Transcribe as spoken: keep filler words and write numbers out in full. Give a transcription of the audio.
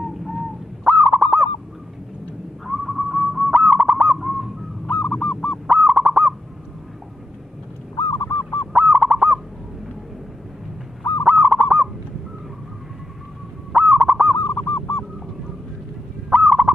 (no speech)